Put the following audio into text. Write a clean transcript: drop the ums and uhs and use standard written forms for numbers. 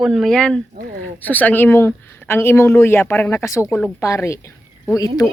Mo yan. Oo. Sus, ang imong luya parang nakasukol og pare. Oh, ito.